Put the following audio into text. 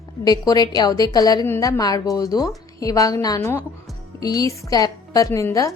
Decorate ಯಾವುದೇ ಕಲರಿನಿಂದ ಮಾಡ್ಬೋದು. ಇವಾಗ ನಾನು ಈ ಸ್ಕ್ರ್ಯಾಪರ್ನಿಂದ.